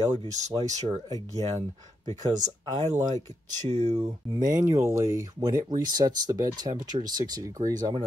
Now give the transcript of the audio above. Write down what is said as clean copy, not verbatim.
Elegoo slicer again because I like to manually, when it resets the bed temperature to 60 degrees, I'm going